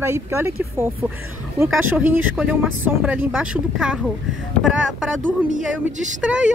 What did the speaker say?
Porque olha que fofo. Um cachorrinho escolheu uma sombra ali embaixo do carro pra dormir. Aí eu me distraí.